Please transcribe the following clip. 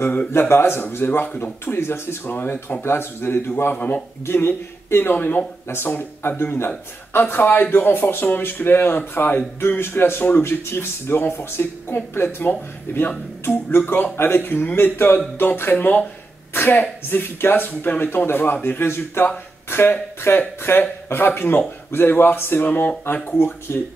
La base. Vous allez voir que dans tous les exercices qu'on va mettre en place, vous allez devoir vraiment gainer énormément la sangle abdominale. Un travail de renforcement musculaire, un travail de musculation. L'objectif, c'est de renforcer complètement tout le corps avec une méthode d'entraînement très efficace vous permettant d'avoir des résultats très très très rapidement. Vous allez voir, c'est vraiment un cours qui est